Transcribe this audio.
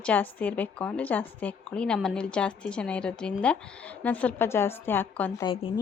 ಜಾಸ್ತಿ ಇರಬೇಕು ಅಂದರೆ ಜಾಸ್ತಿ ಹಾಕ್ಕೊಳ್ಳಿ. ನಮ್ಮ ಮನೇಲಿ ಜಾಸ್ತಿ ಜನ ಇರೋದ್ರಿಂದ ನಾನು ಸ್ವಲ್ಪ ಜಾಸ್ತಿ ಹಾಕ್ಕೊತಾ ಇದ್ದೀನಿ.